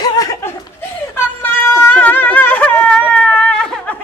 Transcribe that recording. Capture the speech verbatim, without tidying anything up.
अम्मा।